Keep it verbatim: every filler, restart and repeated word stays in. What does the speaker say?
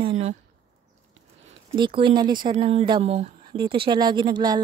Ano, di ko inalisan ng damo. Dito siya lagi naglalaro.